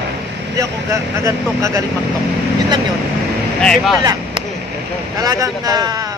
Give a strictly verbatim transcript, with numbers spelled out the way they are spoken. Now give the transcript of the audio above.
Hindi ako ga- kaganto kagaling magtalk. Yun lang yun. Simple Eh, ba? lang. Talagang ah,